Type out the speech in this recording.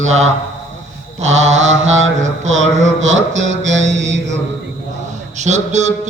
পাহাড় পর্বত গাইরুল্লাহ শুধু।